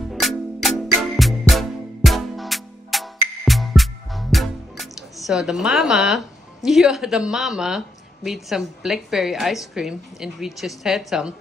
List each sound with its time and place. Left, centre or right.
0.1 s music: centre